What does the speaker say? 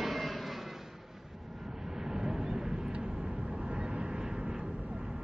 (no speech)